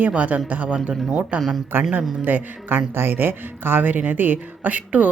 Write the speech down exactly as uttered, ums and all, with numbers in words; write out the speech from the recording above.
ವಾದಂತಹ ಒಂದು ನೋಟ ನಮ್ಮ ಕಣ್ಣ ಮುಂದೆ ಕಾಣ್ತಾ ಇದೆ. ಕಾವೇರಿ ನದಿ ಅಷ್ಟು.